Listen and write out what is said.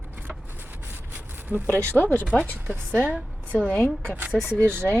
Ну, прийшло, ви ж бачите, все ціленьке, все свіженьке.